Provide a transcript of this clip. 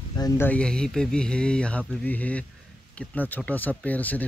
And यहीं पे भी है, यहाँ पे भी है। कितना छोटा सा पेड़ से।